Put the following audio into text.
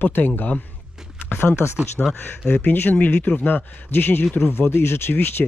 Potęga. Fantastyczna, 50 ml na 10 litrów wody i rzeczywiście